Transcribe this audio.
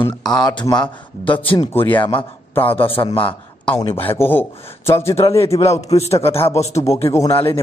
8मा दक्षिण कोरियामा प्रदर्शनमा आउने भएको हो। चलचित्रले यति बेला उत्कृष्ट कथावस्तु बोकेको हुनाले।